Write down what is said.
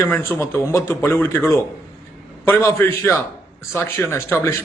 Documents ಮತ್ತು 9 ಪಳೆಯುಳಿಕೆಗಳು ಪ್ರೈಮಾಫೇಶಿಯಾ ಸಾಕ್ಷಿಯನ್ನು establish.